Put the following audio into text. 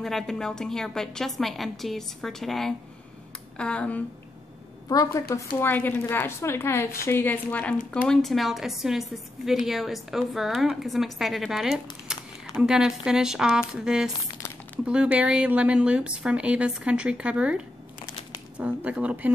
That I've been melting here, but just my empties for today. Real quick before I get into that, I just wanted to kind of show you guys what I'm going to melt as soon as this video is over, because I'm excited about it. I'm going to finish off this blueberry lemon loops from Ava's Country Cupboard. So like a little pin.